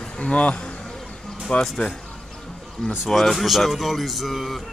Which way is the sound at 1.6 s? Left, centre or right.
Centre.